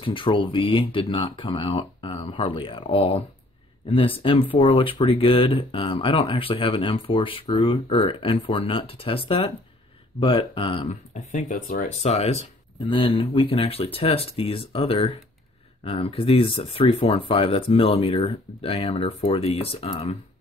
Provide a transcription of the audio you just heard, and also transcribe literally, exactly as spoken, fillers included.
Control V did not come out um, hardly at all. And this M four looks pretty good. Um, I don't actually have an M four screw or N four nut to test that, but um, I think that's the right size. And then we can actually test these other, because um, these three, four, and five, that's millimeter diameter for these um,